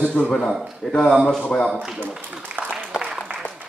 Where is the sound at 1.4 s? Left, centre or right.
Left.